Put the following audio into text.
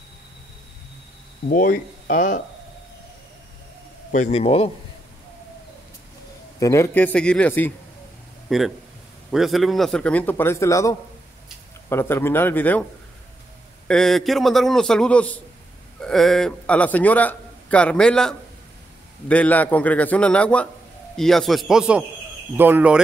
Voy a, pues ni modo, tener que seguirle así. Miren, voy a hacerle un acercamiento para este lado, para terminar el video. Quiero mandar unos saludos a la señora Carmela de la congregación Anagua y a su esposo, don Lorenzo.